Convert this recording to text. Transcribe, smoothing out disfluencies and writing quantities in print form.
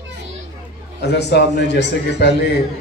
अज़हर साहब ने जैसे कि पहले।